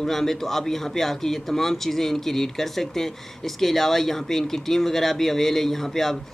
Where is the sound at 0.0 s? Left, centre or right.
Centre.